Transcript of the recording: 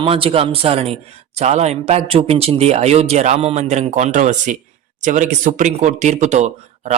సామాజిక అంశాలని చాలా ఇంపాక్ట్ చూపించింది అయోధ్య రామ మందిరం కాంట్రవర్సీ. చివరికి సుప్రీంకోర్టు తీర్పుతో.